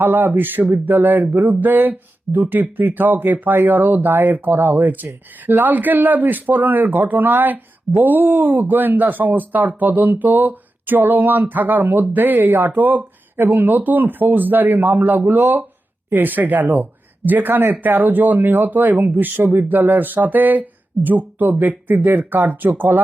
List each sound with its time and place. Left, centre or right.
0.0 s speech: right